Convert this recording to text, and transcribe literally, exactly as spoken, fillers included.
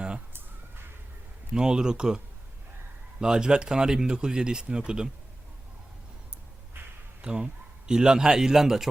Ya. Ne olur oku. Lacivert Kanarya bin dokuz yüz yedi ismini okudum. Tamam. İrlanda, ha İrlanda çok.